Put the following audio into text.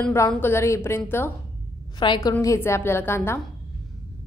Brown colour येईपर्यंत fry करून घ्यायचा आहे आपल्याला कांदा.